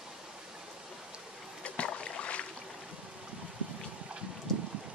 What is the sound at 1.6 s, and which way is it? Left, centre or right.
Boat, left.